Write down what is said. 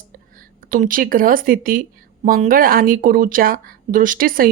तुमची ग्रहस्थिती मंगळ आणि गुरुच्या दृष्टी.